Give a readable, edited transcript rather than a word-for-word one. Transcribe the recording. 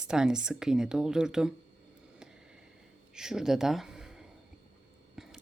Tane sık iğne doldurdum. Şurada da.